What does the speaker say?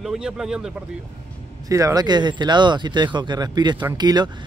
Lo venía planeando el partido. Sí, la verdad que desde este lado, así te dejo que respires tranquilo.